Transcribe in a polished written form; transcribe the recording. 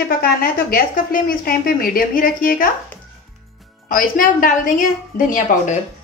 पकाना है, तो गैस का फ्लेम इस टाइम पे मीडियम ही रखिएगा। और इसमें आप डाल देंगे धनिया पाउडर।